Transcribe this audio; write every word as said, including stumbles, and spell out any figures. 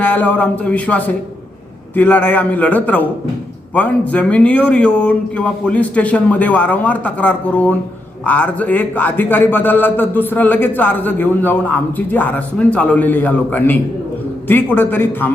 न्यायालयावर आमचा विश्वास आहे, ती लढाई आम्ही लढत राहू. पण जमिनीवर येऊन किंवा पोलीस स्टेशनमध्ये वारंवार तक्रार करून अर्ज, एक अधिकारी बदलला तर दुसरा लगेच अर्ज घेऊन जाऊन आमची जी हरासमेंट चालवलेली या लोकांनी, ती कुठेतरी थांब.